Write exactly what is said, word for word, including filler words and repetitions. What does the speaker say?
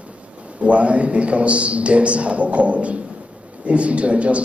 Why? Because deaths have occurred. If it were just